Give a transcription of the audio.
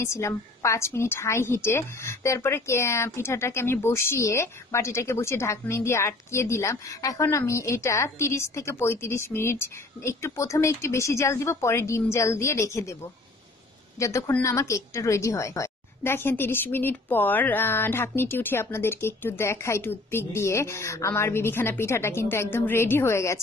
নিয়েছিলাম 5 minute high হিটে। তারপরে পিঠাটাকে আমি বসিয়ে, বাটিটাকে বসিয়ে ঢাকনি দিয়ে আটকিয়ে দিলাম। এখন আমি এটা 30 থেকে 35 মিনিট একটু প্রথমে একটু বেশি জাল দিব, পরে ডিম জাল দিয়ে রেখে দেব যতক্ষণ না আমার কেকটা রেডি হয়। দেখেন 30 মিনিট পর ঢাকনিটি উঠিয়ে আপনাদেরকে একটু দেখাই টুথপিক দিয়ে, আমার বিবিখানা পিঠাটা কিন্তু একদম রেডি হয়ে গেছে।